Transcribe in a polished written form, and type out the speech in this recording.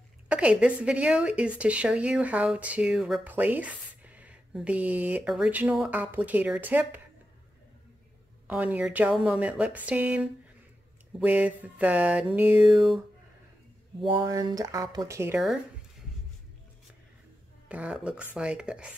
Okay, this video is to show you how to replace the original applicator tip on your GelMoment lip stain with the new wand applicator that looks like this.